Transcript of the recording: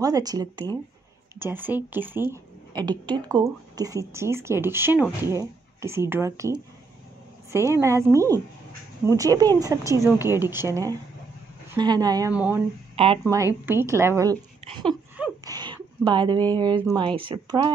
बहुत अच्छी लगती हैं। जैसे किसी एडिक्टेड को किसी चीज़ की एडिक्शन होती है, किसी ड्रग की, same as me, मुझे भी इन सब चीज़ों की एडिक्शन है and I am on at my peak level. By the way, here is my surprise.